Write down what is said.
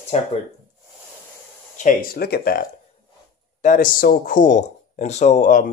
Tempered case. Look at that. That is so cool. And so